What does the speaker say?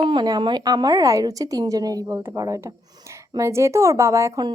মানে আমার আমার রায়রুচি তিনজনেরই বলতে পারো এটা। মানে যেহেতু ওর বাবা এখন।